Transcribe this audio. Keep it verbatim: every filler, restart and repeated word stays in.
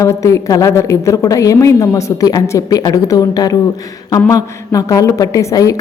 కళాధర్ ఇద్దరు కూడా ఏమైందమ్మా శృతి అని చెప్పి అడుగుతూ ఉంటారు. అమ్మ, నా కాళ్ళు పట్టేశాయి.